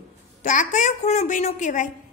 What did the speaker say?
તો આ કયો ખૂણો બન્યો કહેવાય?